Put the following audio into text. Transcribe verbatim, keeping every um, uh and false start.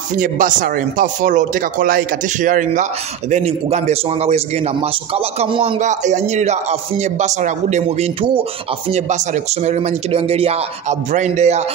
Afunye bursary. Mpa follow, teekako like, ate sharinga, then nkugamba ensonga nga bwezigenda mu maaso. Kabaka Mwanga eyanyirira afunye bursary, agudde mu bintu, afunye bursary ku ssomero limanyikiddwa ngeri ya Brindale.